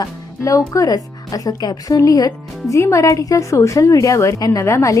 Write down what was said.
लवकरच असं कॅप्शन लिहित झी मराठीच्या सोशल मीडियावर या नव्या मालिकेचा.